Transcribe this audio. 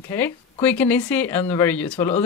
Okay, quick and easy and very useful.